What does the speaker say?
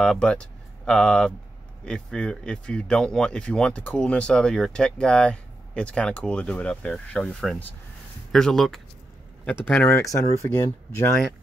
But if you want the coolness of it, you're a tech guy, it's kind of cool to do it up there. Show your friends. Here's a look at the panoramic sunroof again. Giant.